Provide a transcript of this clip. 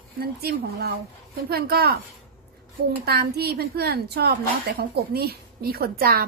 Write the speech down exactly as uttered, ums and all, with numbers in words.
น้ำจิ้มของเรา เพื่อนๆก็ปรุงตามที่เพื่อนๆชอบเนาะแต่ของกบนี่มีคนจาม